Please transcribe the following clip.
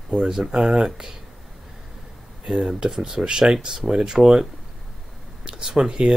or as an arc, and different sort of shapes, way to draw it. This one here